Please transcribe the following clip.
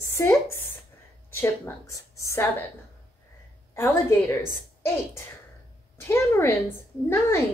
6, chipmunks. 7, alligators. 8, tamarins. 9,